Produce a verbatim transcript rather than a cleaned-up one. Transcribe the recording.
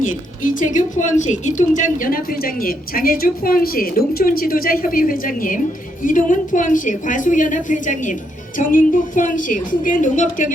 이채규 포항시 이통장 연합회장님, 장혜주 포항시 농촌지도자협의회장님, 이동훈 포항시 과수연합회장님, 정인국 포항시 후계농업경영.